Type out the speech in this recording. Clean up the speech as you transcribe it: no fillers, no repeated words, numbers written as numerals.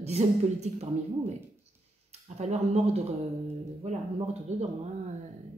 Des hommes politiques parmi vous, mais il va falloir mordre, voilà, mordre dedans. Hein.